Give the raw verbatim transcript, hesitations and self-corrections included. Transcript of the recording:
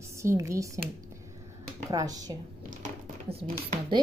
сім-вісім краще, звісно,